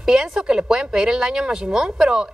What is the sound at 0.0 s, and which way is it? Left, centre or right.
A woman's voice, centre.